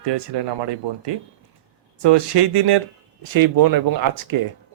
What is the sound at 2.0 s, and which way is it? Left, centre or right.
Speech, right.